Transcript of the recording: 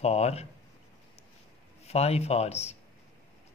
For 5 hours.